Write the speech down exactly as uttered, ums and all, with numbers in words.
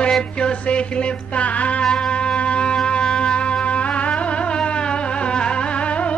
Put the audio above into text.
Ποιος έχει λεφτά.